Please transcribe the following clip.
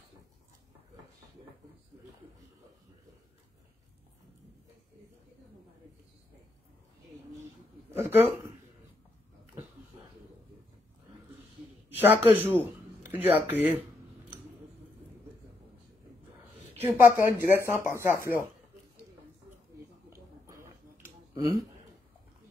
Parce que chaque jour que Dieu a créé, tu ne peux pas faire un direct sans penser à Fleur.